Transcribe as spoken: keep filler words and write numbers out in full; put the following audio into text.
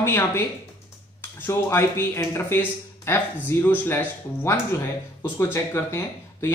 हम यहाँ पे show I P interface F zero slash one जो है उसको चेक करते हैं। तो।